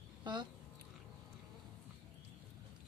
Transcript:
हाँ।